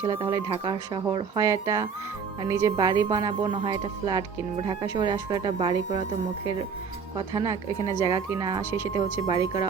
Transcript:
তাহলে ঢাকা শহর হয় একটা নিজে বাড়ি বানাবো, না হয় একটা ফ্ল্যাট কিনবো। ঢাকা শহরে আসলে একটা বাড়ি করা তো মুখের কথা না, এখানে জায়গা কিনা, সেই সাথে হচ্ছে বাড়ি করা।